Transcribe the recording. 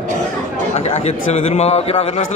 Ekkert sem við þurfum að hafa áhyggjur af fyrir næsta.